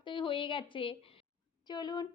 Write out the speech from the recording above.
হয়ে গেছে। চলুন।